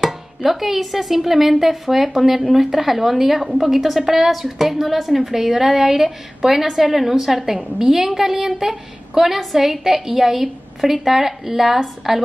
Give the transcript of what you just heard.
Lo que hice simplemente fue poner nuestras albóndigas un poquito separadas. Si ustedes no lo hacen en freidora de aire, pueden hacerlo en un sartén bien caliente con aceite y ahí fritar las albóndigas.